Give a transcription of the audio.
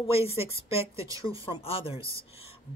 Always expect the truth from others.